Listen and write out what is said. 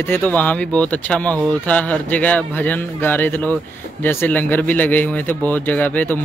थे तो वहाँ भी बहुत अच्छा माहौल था, हर जगह भजन गा रहे थे लोग, जैसे लंगर भी लगे हुए थे बहुत जगह पे। तो।